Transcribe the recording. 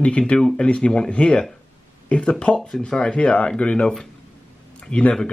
You can do anything you want in here. If the pots inside here aren't good enough, you're never